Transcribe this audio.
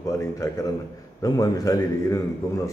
Fara yin takarar nan. Zan ma misali da irin gwamnan.